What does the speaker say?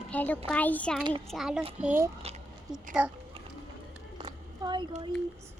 Hello गाईस, आम्ही चालू हे इथं. Hi guys.